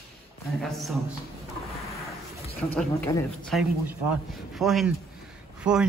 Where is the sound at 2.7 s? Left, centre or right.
Centre.